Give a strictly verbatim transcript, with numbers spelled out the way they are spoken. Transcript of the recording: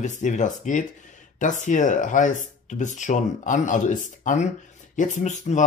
Wisst ihr, wie das geht? Das hier heißt, du bist schon an, also ist an. Jetzt müssten wir